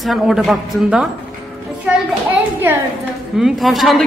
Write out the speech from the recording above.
Sen orada baktığında? Şöyle bir ev gördüm. Tavşan da.